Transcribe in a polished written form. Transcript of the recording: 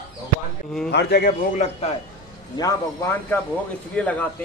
भगवान हर जगह भोग लगता है, यहाँ भगवान का भोग इसलिए लगाते।